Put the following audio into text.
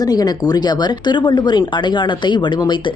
என கூறிய அவர், திருவள்ளுவரின் அடையாளத்தை வடிவமைத்து